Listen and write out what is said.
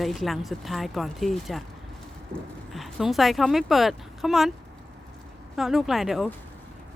อีกหลังสุดท้ายก่อนที่จะ สงสัยเขาไม่เปิด Come on. Not look like the.